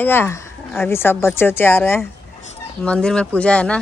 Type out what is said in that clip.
अभी सब बच्चे उच्चे आ रहे हैं, मंदिर में पूजा है ना।